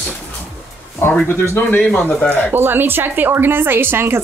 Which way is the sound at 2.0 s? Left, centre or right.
Left.